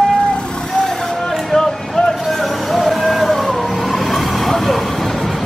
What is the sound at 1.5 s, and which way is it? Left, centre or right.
Vehicle, centre.